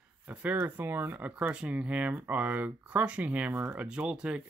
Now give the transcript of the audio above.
A Ferrothorn, a Crushing Hammer, a Joltik,